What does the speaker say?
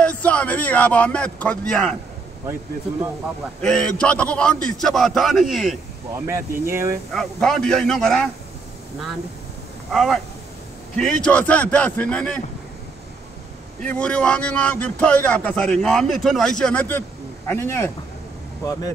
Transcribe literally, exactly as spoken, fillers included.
Kesome biikab Bomet kolyan. Koit betuno. Eh, chotok ko counties cheboto ninyi. Bomet yenyewe. County ainon kora? Nandi. Akoi kiichosen test ineni. Iburi wang'i ng'om kiptoikab kasari ng'omitun boisien metit. Aninye. Bomet.